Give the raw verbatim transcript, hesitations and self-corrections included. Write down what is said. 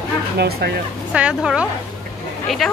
সায়া ধরো। এটা।